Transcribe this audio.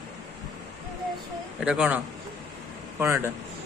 ଏଇଟା କ'ଣ? କ'ଣ ଏଇଟା?